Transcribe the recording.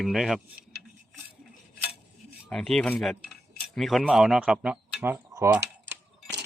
เลยครับ บางที่เพิ่นก็ มีคนมาเอาเนาะครับเนาะมาขอ